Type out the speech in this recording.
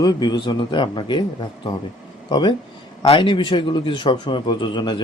বিবেচনাতে আপনাকে রাখতে হবে। তবে আইনি বিষয়গুলো কিছু সবসময় প্রযোজ্য না।